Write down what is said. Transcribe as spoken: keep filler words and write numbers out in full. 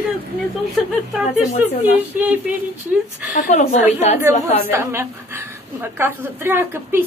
Dumnezeu sănătate, să fie și ei fericiți. Acolo vă uitați la cameră. Mea, măcar să treacă.